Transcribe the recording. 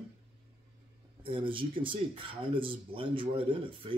And as you can see, it kind of just blends right in. It fades.